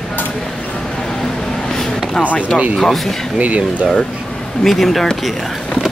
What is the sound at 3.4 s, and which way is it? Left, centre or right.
Speech, right.